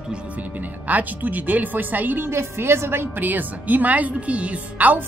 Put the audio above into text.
Do Felipe Neto. A atitude dele foi sair em defesa da empresa. E mais do que isso, ao